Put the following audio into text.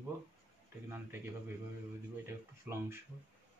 এটাকে নানটাকে এভাবে এভাবে এভাবে দিব। এটা একটু ফোলা অংশ।